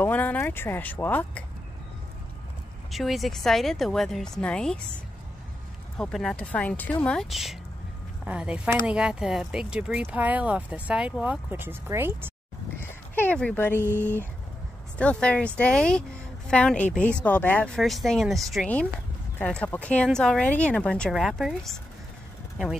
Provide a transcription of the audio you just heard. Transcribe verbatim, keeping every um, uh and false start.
Going on our trash walk. Chewy's excited, the weather's nice. Hoping not to find too much. Uh, they finally got the big debris pile off the sidewalk, which is great. Hey everybody, still Thursday. Found a baseball bat first thing in the stream. Got a couple cans already and a bunch of wrappers. And we